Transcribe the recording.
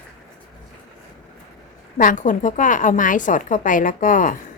บางคนเขาก็เอาไม้สอดเข้าไปแล้วก็